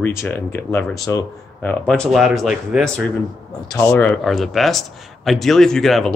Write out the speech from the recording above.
Reach it and get leverage. So a bunch of ladders like this or even taller are the best. Ideally, if you can have a